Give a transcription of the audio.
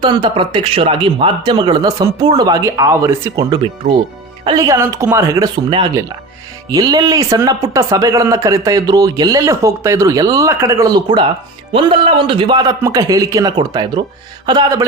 ಅಂತ ಪ್ರತ್ಯಕ್ಷರಾಗಿ ಮಾಧ್ಯಮಗಳನ್ನು ಸಂಪೂರ್ಣವಾಗಿ ಆವರಿಸಿಕೊಂಡು ಬಿಟ್ರು. ಅಲ್ಲಿಗೆ ಅನಂತಕುಮಾರ್ ಹೆಗಡೆ ಸುಮ್ಮನೆ ಆಗಲಿಲ್ಲ. ಎಲ್ಲೆಲ್ಲಿ ಸಣ್ಣ ಪುಟ್ಟ ಸಭೆಗಳನ್ನು ಕರಿತಾ ಇದ್ರು, ಎಲ್ಲೆಲ್ಲಿ ಹೋಗ್ತಾ ಇದ್ರು, ಎಲ್ಲ ಕಡೆಗಳಲ್ಲೂ ಕೂಡ ಒಂದಲ್ಲ ಒಂದು ವಿವಾದಾತ್ಮಕ ಹೇಳಿಕೆಯನ್ನು ಕೊಡ್ತಾ ಇದ್ರು. ಅದಾದ ಬಳಿಕ.